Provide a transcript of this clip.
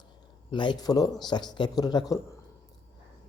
Like, follow, subscribe করে রাখুন।